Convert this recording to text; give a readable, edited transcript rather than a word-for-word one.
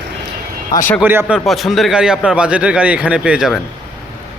আশা করি আপনার পছন্দের গাড়ি, আপনার বাজেটের গাড়ি এখানে পেয়ে যাবেন।